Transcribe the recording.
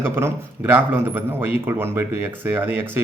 அதுக்கப்புறம் கிராஃபில் வந்து பார்த்தீங்கன்னா y equal 1 by 2 x, அதே எக்ஸ்.